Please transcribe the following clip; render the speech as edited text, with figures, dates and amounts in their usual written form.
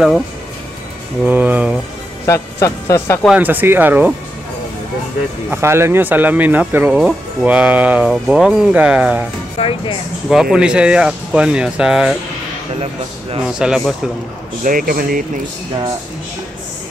Oh. Wow. Sa kuan sa CR oh. Oo, maganda din. Akala nyo salamin ha, pero oh. Wow, bongga. Garden. Gwapo ni siya ya kuan niya sa Sa labas lang. Oh, sa labas lang. Maglagay ka maliit na isda.